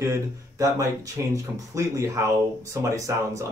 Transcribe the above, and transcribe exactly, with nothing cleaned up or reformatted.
That might change completely how somebody sounds on.